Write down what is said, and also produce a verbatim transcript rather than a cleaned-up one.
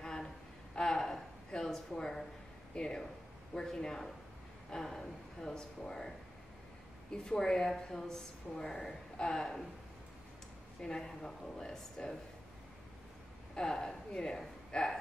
Had uh, pills for, you know, working out, um, pills for euphoria, pills for, um, I mean, I have a whole list of, uh, you know, uh,